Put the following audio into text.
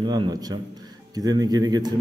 Anlatacağım. Gideni geri getirme.